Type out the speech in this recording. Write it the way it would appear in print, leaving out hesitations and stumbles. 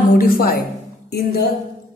Modified in the